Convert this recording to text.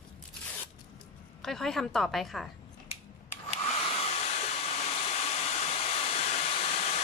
ค่อยๆทำต่อไปค่ะ